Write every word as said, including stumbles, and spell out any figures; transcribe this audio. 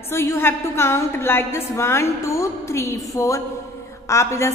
So you have to count like this, one two three four. आप इधर।